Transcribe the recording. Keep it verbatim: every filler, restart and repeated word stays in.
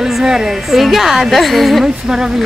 Eles merecem. Obrigada. Vocês muito maravilhosos.